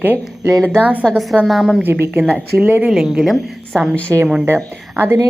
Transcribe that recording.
ലളിതാ സഹസ്രനാമം ജപിക്കുന്ന ചിലരിലെങ്കിലും സംശയമുണ്ട്. അതിനെ.